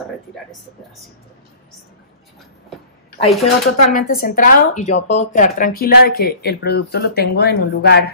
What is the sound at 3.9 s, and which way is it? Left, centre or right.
A woman's voice, left.